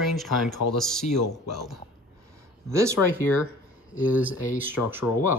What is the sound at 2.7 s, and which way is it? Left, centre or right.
Speech, centre.